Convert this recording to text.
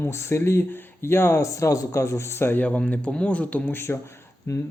Селі, я сразу кажу, все, я вам не поможу, тому що.